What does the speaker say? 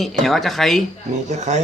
อย่างว่าจะไคร้ มีจะไคร้